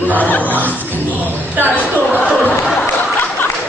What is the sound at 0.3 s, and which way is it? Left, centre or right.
Speech, left.